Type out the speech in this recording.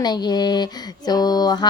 ಮನೆಗೆ. ಸೊ.